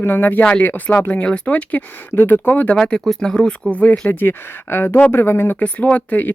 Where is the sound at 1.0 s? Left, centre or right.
Left.